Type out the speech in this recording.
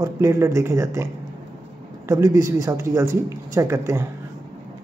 और प्लेटलेट देखे जाते हैं। WBC भी साथ TLC check करते हैं।